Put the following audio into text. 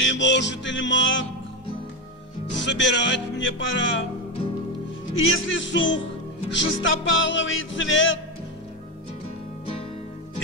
Может, или мак собирать мне пора, если сух шестопаловый цвет.